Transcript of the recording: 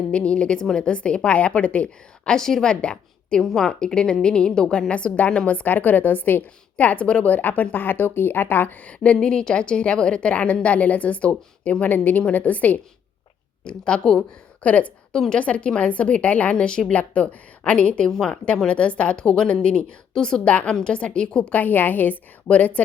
नंदिनी लगेच म्हणत असते, पाया पडते, आशीर्वाद द्या. तेव्हा इकडे नंदिनी दोघांनासुद्धा नमस्कार करत असते. त्याचबरोबर आपण पाहतो की आता नंदिनीच्या चेहऱ्यावर तर आनंद आलेलाच असतो. तेव्हा नंदिनी म्हणत असते, काकू खरंच तुमच्यासारखी माणसं भेटायला नशीब लागतं. आणि तेव्हा त्या म्हणत असतात, हो गं नंदिनी, तू सुद्धा आमच्यासाठी खूप काही आहेस. बरं.